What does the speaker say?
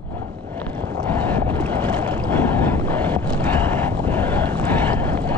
(no speech)